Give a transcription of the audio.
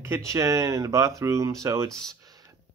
Kitchen and the bathroom, so it's